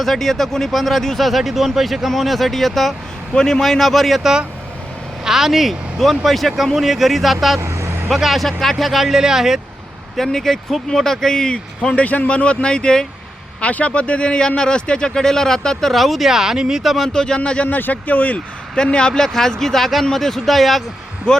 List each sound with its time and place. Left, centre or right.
0.0 s speech: centre
7.6 s vehicle: right
8.1 s speech: centre
10.2 s speech: centre
15.9 s speech: centre
17.1 s speech: centre
17.7 s speech: left
18.7 s speech: centre
21.3 s speech: centre